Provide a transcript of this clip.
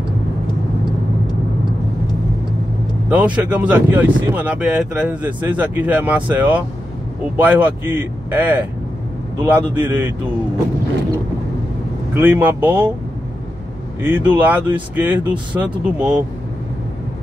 Então chegamos aqui, ó, em cima na BR-316, aqui já é Maceió. O bairro aqui é do lado direito Clima Bom e do lado esquerdo Santos Dumont.